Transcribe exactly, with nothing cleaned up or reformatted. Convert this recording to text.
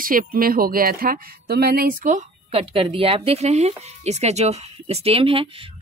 Shape में हो गया था, तो मैंने इसको कट कर दिया। आप देख रहे हैं इसका जो स्टेम है।